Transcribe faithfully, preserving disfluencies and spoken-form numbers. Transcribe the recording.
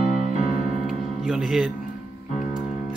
You're gonna hit.